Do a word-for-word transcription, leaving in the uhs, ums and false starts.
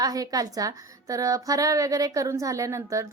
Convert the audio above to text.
आहे कालचा. तर फराळ वगैरे करून झाल्यानंतर.